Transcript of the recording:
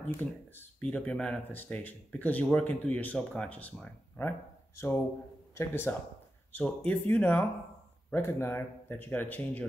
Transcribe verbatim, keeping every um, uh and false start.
You can speed up your manifestation because you're working through your subconscious mind, right? So check this out. So if you now recognize that you gotta change your